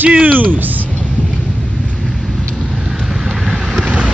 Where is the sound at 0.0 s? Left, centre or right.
Right.